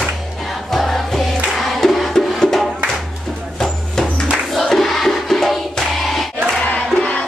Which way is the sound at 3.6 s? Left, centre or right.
Centre.